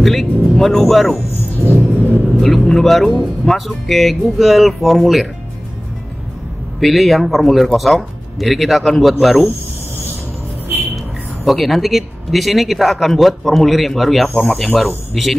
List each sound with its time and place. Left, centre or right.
0.0 s speech: centre
1.7 s music: right
2.4 s speech: centre
6.8 s speech: centre
11.4 s speech: centre